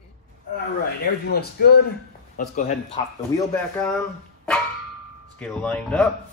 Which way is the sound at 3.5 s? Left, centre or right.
Centre.